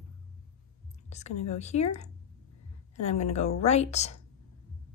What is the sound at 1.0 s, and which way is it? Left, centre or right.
Whispering, centre.